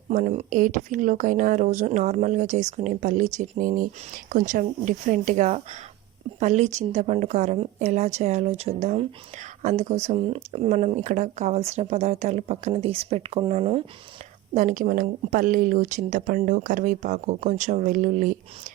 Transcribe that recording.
మనం ఏ టిఫిన్లోకైనా రోజు నార్మల్గా చేసుకునే పల్లీ చట్నీని కొంచెం డిఫరెంట్గా పల్లీ చింతపండు కారం ఎలా చేయాలో చూద్దాం. అందుకోసం మనం ఇక్కడ కావాల్సిన పదార్థాలు పక్కన తీసి పెట్టుకున్నాను. దానికి మనం పల్లీలు, చింతపండు, కరివేపాకు, కొంచెం వెల్లుల్లి.